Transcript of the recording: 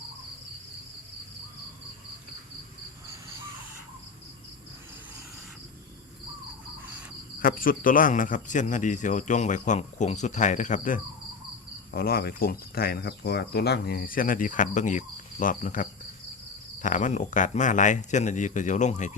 ครับชุดตัวล่างนะครับเส้นนาดีเสียวจงไว้ควงโค้งสุดท้ายนะครับเด้อ เอาล่อไว้โค้งสุดท้ายนะครับเพราะว่าตัวล่างนี่เส้นนาดีขัดเบิ่งอีกรอบนะครับ ถ้ามันโอกาสมาหลายเส้นนาดีก็จะลงให้